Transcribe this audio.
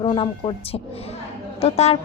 প্রণাম করছে। তো তার।